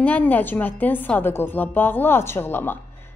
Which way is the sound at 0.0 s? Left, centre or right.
Left.